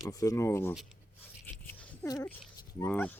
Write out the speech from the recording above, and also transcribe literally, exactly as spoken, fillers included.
Aferin oğluma. Tamam.